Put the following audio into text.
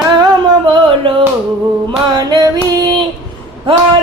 રામ બોલો માનવી.